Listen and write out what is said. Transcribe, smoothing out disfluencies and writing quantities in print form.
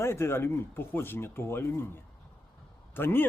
Знаєте алюміній, походження того алюмінія? Та ні.